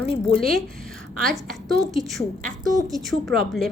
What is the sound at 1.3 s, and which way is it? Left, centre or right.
A woman's voice, centre.